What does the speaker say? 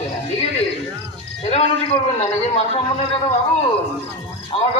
লিখে দিন, ছেলে মানুষই করবেন না, নিজের মান সম্মানের কথা ভাবুন। আমার।